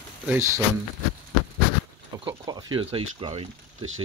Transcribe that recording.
There's I've got quite a few of these growing. This